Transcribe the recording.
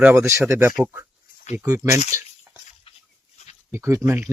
আমাদের সাথে ব্যাপক ইকুইপমেন্ট।